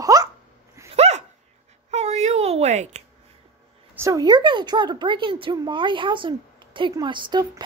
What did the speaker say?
Huh? How are you awake? So you're gonna try to break into my house and take my stuff?